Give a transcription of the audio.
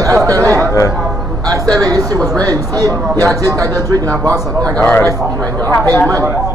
Ask that lady. Yeah. I said this shit was red. You see it? Yeah, I just got done drinking. I bought something. I got a recipe right here. I paid money.